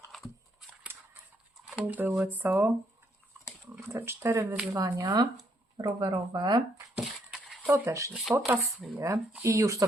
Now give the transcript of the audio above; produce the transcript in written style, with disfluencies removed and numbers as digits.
Tu były co? Te cztery wyzwania rowerowe. To też je potasuję. I już to.